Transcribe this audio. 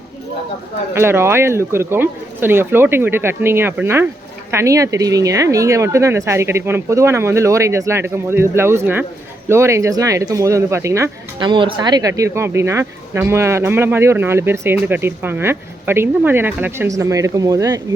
நல்லா Royal look இருக்கும். So நீங்கள் ஃப்ளோட்டிங் விட்டு கட்டினீங்க அப்படின்னா தனியாக தெரிவிங்க. நீங்கள் மட்டும்தான் அந்த saree கட்டிட்டு போகணும். பொதுவாக நம்ம வந்து லோ ரேஞ்சஸ்லாம் எடுக்கும் போது, இது ப்ளவுஸுங்க, லோ ரேஞ்சஸ்லாம் எடுக்கும் போது வந்து பார்த்திங்கன்னா நம்ம ஒரு saree கட்டியிருக்கோம் அப்படின்னா நம்மளை மாதிரி ஒரு 4 பேர் சேர்ந்து கட்டியிருப்பாங்க. பட் இந்த மாதிரியான கலெக்ஷன்ஸ் நம்ம எடுக்கும்போது.